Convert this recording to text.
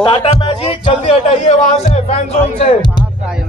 Tata magic जल्दी हटाइए वहां से, फैन जोन से।